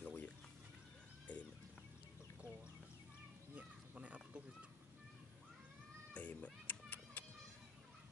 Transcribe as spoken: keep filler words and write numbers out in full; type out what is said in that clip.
លុយអេម កញាក់ប៉ុណ្ណេះអត់ទុះ។ អេម។